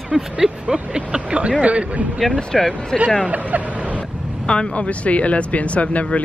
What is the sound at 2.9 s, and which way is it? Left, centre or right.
Speech, centre.